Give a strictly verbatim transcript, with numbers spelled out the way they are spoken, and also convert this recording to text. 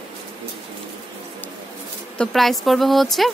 তো প্রাইস পড়বে হচ্ছে।